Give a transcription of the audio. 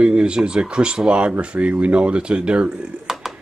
Is a crystallography. We know that they're.